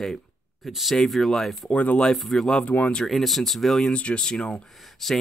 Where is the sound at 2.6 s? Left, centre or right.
Left.